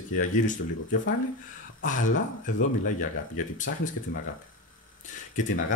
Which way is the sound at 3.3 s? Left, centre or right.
Left.